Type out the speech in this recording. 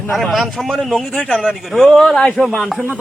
আরে মান সম্মানের নঙ্গি ধরে টানাটানি করি। ও আইসো মান সম্মান।